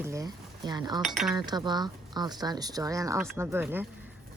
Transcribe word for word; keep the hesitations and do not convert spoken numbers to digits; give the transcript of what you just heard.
Yani altı tane tabağı, altı tane üstü var. Yani aslında böyle.